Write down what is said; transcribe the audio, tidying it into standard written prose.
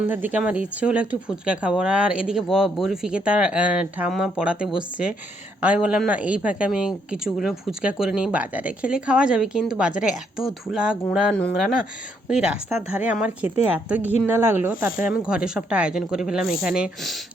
সন্ধ্যার দিকে আমার ইচ্ছে হলো একটু ফুচকা খাবো। আর এদিকে বরফিকে তার ঠাম্মা পড়াতে বসছে। আমি বললাম না, এই ফাঁকে আমি কিছুগুলো ফুচকা করে নিই, বাজারে খেলে খাওয়া যাবে, কিন্তু বাজারে এত ধুলা গুঁড়া নোংরা না, ওই রাস্তার ধারে আমার খেতে এত ঘৃণা লাগলো। তাতে আমি ঘরে সবটা আয়োজন করে ফেললাম। এখানে।